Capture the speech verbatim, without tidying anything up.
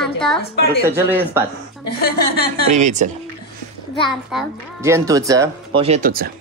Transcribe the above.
Ructăgelul e în spate. Priviți-l. Gentă. Gentuță, poșetuță.